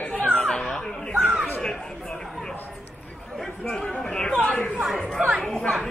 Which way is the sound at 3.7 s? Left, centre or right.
Centre.